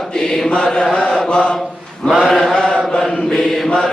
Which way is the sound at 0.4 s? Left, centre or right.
Left.